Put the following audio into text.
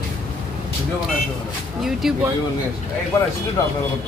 ভিডিঅ' বনাই আছো মানে। ইউটিউবৰ। ভিডিঅ' বনাই আছো। একবাৰ আহিছিলো তো আপোনালোকৰ।